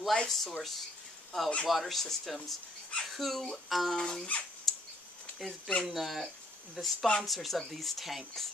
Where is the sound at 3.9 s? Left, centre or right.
Centre.